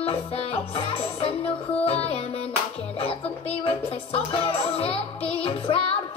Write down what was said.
My face, 'cause I know who I am and I can't ever be replaced. So go ahead, be proud.